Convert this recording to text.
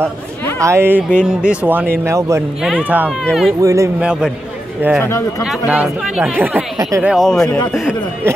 I've been this one in Melbourne many times. Yeah, we live in Melbourne. Yeah. So now you come to Now, they open it.